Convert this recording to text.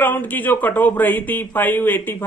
Round की जो cut off रही थी 585।